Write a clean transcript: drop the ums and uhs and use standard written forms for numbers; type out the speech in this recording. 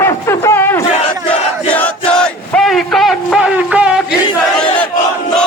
Boycott, boycott. ইসরায়েলের পণ্য।